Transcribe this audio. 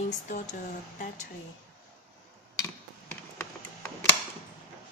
Install the battery.